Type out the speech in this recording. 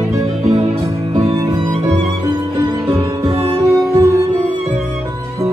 (no speech)